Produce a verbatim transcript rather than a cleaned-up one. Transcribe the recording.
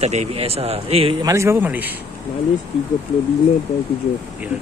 Tak ada A B S lah. Eh, mileage berapa mileage? Mileage tiga puluh lima perpuluhan tujuh. Ya.